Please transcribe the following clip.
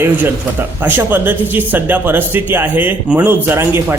आयोजन होतं. अशा पद्धतीची सध्या परिस्थिती आहे. मनोज जरांगे.